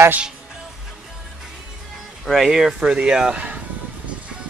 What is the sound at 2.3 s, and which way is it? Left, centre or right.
Speech, centre.